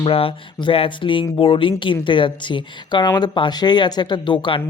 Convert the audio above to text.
আমরা ভ্যাসলিন বোরোলিন কিনতে যাচ্ছি, কারণ আমাদের পাশেই আছে একটা দোকান।